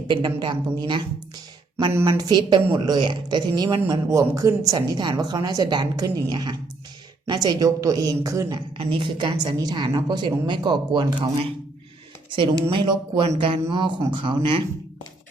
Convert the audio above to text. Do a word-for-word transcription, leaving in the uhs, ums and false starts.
เป็นดำๆตรงนี้นะ มันมันฟิตไปหมดเลยอะแต่ทีนี้มันเหมือนรวมขึ้นสันนิษฐานว่าเขาน่าจะดันขึ้นอย่างเงี้ยค่ะ น่าจะยกตัวเองขึ้นอ่ะ อันนี้คือการสันนิษฐานเนาะเพราะเสลุงไม่ก่อกวนเขาไง เสลุงไม่รบกวนการงอกของเขานะ